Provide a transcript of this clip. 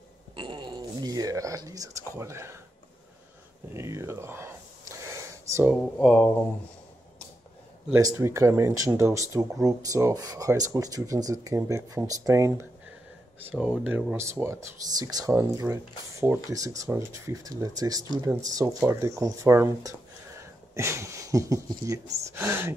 Yeah, Lisa Kolle. Yeah. So, last week I mentioned those two groups of high school students that came back from Spain. So there was what, 640, 650, let's say, students. So far they confirmed. Yes.